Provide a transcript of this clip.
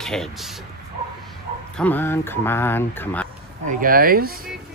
Kids. Come on, come on, come on. Hey guys.